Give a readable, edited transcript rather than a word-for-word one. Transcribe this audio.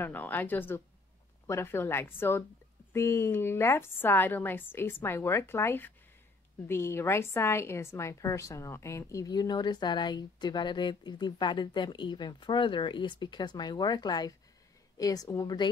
Don't know. I just do what I feel like. So the left side of my is my work life. The right side is my personal. And if you notice that I divided them even further, is because my work life is